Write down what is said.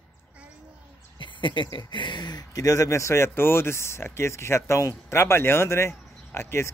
Amém. Que Deus abençoe a todos, aqueles que já estão trabalhando, né? Aqueles